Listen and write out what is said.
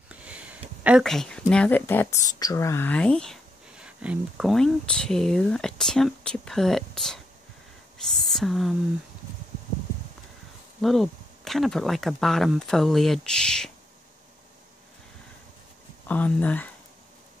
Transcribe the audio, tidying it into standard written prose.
Okay, now that that's dry, I'm going to attempt to put some little kind of like a bottom foliage on the